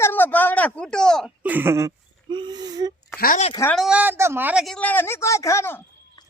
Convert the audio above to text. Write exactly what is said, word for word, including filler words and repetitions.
પાવડા કૂટો. ખારે ખાણું હોય ને તો મારે કેટલા નહીં કોઈ ખાણું.